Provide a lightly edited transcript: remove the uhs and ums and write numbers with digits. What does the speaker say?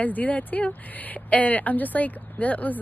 Do that too. And I'm just like, that was